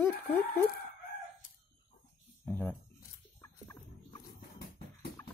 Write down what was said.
Ini sahabat.